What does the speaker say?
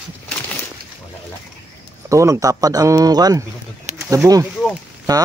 Wala, wala. Ito, nagtapad ang kuan. Dabong. Ha?